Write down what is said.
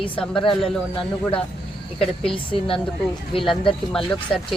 ఈ సంబరాలలో నన్ను కూడా ఇక్కడ పిలిచినందుకు వీళ్ళందరికీ మళ్ళొకసారి.